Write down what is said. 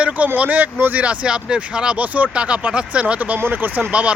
এরকম অনেক নজির আছে, আপনি সারা বছর টাকা পাঠাচ্ছেন, হয়তো বা মনে করছেন বাবার।